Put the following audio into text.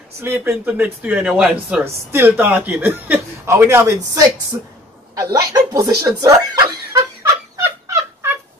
Sleeping to next to you and your wife, sir. Still talking. And when you're having sex, I like that position, sir.